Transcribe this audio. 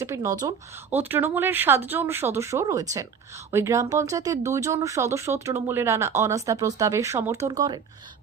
বিজেপির 9 জন ও তৃণমূলের 7 জন সদস্য রয়েছেন। ওই গ্রাম পঞ্চায়েতের 2 জন সদস্য তৃণমূলের আনা অনাস্থা প্রস্তাবের সমর্থন করেন।